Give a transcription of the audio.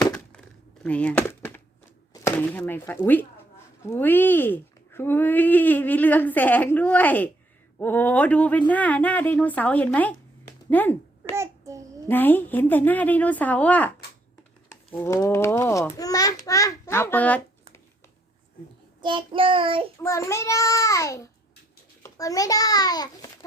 ไหนอะไหนทำไมไฟ อุ๊ย อุ้ยอุ้ยมีเรืองแสงด้วย โอ้โห ดูเป็นหน้าไดโนเสาร์เห็นไหม นั่น ไหน เห็นแต่หน้าไดโนเสาร์อะโอ้โห มามา เอาเปิด เจ็ดเลยเปิดไม่ได้เปิดไม่ได้อะ